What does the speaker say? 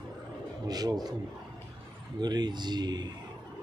В желтом гляди.